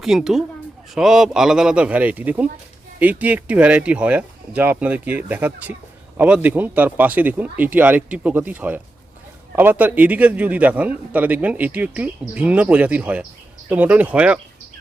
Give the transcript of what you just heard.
কিন্তু সব আলাদা আলাদা ভ্যারাইটি। দেখুন, এইটি একটি ভ্যারাইটি হয়া যা আপনাদেরকে দেখাচ্ছি। আবার দেখুন তার পাশে দেখুন এটি আরেকটি প্রজাতির হয়া। আবার তার এদিকে যদি দেখান তাহলে দেখবেন এটি একটি ভিন্ন প্রজাতির হয়া। তো মোটামুটি হয়া।